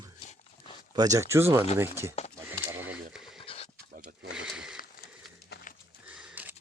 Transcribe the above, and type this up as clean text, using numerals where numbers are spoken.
Bacakçı o zaman demek ki. Bacaklara oluyor. Bacakçı oldu.